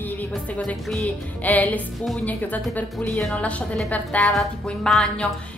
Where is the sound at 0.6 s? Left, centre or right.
Centre.